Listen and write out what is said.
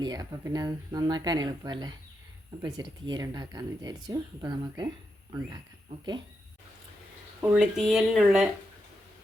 അപ്പോൾ പിന്നെ അത് നന്നാക്കാൻ എളുപ്പമല്ലേ. അപ്പോൾ ഇച്ചിരി തീയലുണ്ടാക്കാമെന്ന് വിചാരിച്ചു. അപ്പോൾ നമുക്ക് ഉണ്ടാക്കാം. ഓക്കെ, ഉള്ളിത്തീയലിനുള്ള.